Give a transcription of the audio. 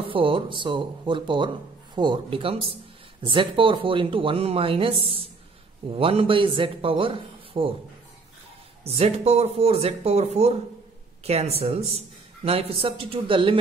4, so whole power 4 becomes z power 4 into 1 minus 1 by z power 4. Z power 4, z power 4 cancels. Now if you substitute the limit.